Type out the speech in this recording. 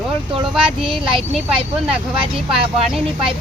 Road તોડવાથી, લાઇટની પાઇપો નાખવાથી, પાણીની પાઇપો.